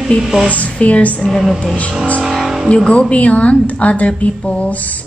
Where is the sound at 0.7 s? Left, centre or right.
Left.